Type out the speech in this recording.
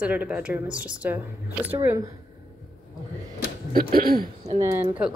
Considered a bedroom. It's just a room. And then coat.